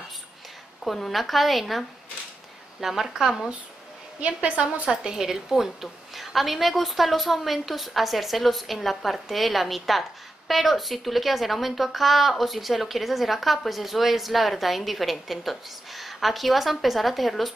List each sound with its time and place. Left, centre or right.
0.8 s a woman's voice: centre
4.2 s a woman's voice: right
4.8 s a woman's voice: centre